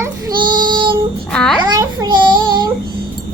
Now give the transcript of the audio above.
Friend. আর? আমার friend.